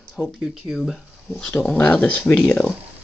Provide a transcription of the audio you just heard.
Hope YouTube will still allow this video.